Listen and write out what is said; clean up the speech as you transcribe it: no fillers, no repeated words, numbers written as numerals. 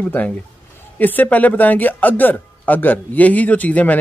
बताएंगे। इससे पहले बताएंगे, अगर यही जो चीज़ें मैंने।